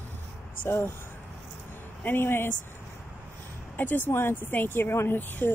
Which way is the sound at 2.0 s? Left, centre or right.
Left.